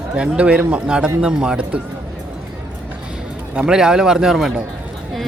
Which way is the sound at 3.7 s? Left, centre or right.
Centre.